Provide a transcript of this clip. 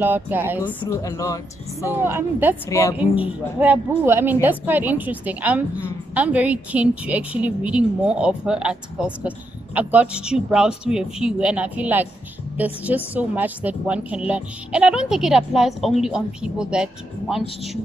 Lot, guys. We go through a lot. So No, I mean, that's quite interesting. I mean, that's quite interesting. I'm very keen to actually reading more of her articles because I got to browse through a few and I feel like there's just so much that one can learn. And I don't think it applies only on people that want to